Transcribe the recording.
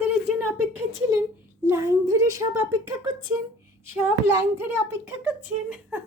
জন্য অপেক্ষা ছিলেন, লাইন ধরে সব অপেক্ষা করছেন, সব লাইন ধরে অপেক্ষা করছেন।